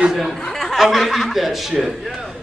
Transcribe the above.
I'm gonna eat that shit.